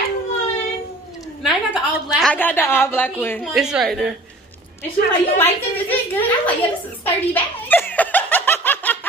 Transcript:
One. Now I got the all black. I got the all black one. It's right there. And she's like, you like this? Is it good? I was like, yeah, this is 30 back.